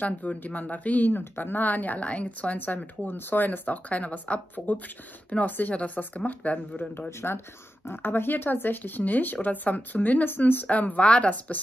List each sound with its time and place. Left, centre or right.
0.0 s speech: left
6.8 s speech: left
7.1 s speech: left